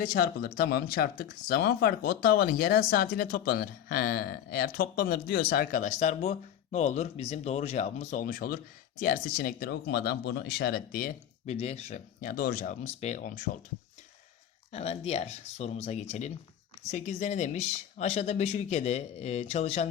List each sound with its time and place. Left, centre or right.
0.0 s speech: left
14.7 s speech: left